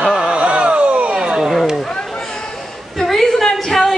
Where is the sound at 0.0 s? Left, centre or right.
Centre.